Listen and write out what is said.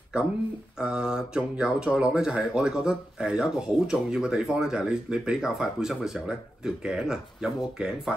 咁仲有再落咧，就係我哋覺得有一個好重要嘅地方咧，就係你比較發熱背心嘅時候咧，條頸啊有冇個頸發